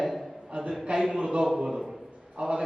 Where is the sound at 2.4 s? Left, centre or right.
Right.